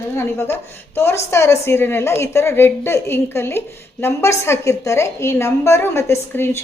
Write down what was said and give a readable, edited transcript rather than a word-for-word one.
ನಾನಿವಾಗ ತೋರಿಸ್ತಾ ಇರೋ ಸೀರೆನೆಲ್ಲ ಈ ಥರ ರೆಡ್ ಇಂಕಲ್ಲಿ ನಂಬರ್ಸ್ ಹಾಕಿರ್ತಾರೆ. ಈ ನಂಬರು ಮತ್ತು ಸ್ಕ್ರೀನ್.